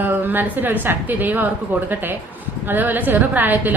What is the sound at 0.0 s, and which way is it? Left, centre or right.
A woman's voice, right.